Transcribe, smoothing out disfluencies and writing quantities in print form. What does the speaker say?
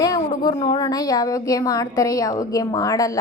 ಹುಡುಗರು ನೋಡೋಣ ಯಾವ್ಯಾವ ಗೇಮ್ ಆಡ್ತಾರೆ, ಯಾವ ಗೇಮ್ ಆಡಲ್ಲ.